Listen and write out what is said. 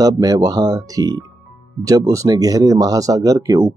तब मैं वहां थी जब उसने गहरे महासागर के ऊपर।